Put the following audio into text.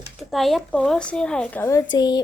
第一步咧，先係咁樣摺。